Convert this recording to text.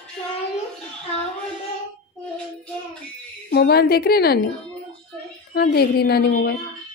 Mobile देख रहे नानी? हाँ देख रही नानी मोबाइल।